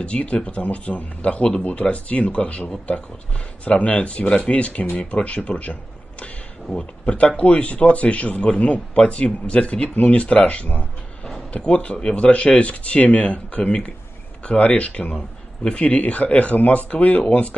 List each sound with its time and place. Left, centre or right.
0.0 s speech: left
5.6 s a sound: left
6.7 s speech: centre
7.1 s speech: left
14.4 s a sound: left
14.8 s speech: left